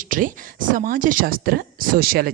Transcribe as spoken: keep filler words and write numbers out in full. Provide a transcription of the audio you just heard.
History, ಸಮಾಜಶಾಸ್ತ್ರ, sociology.